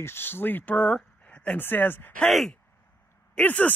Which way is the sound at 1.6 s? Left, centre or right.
Left.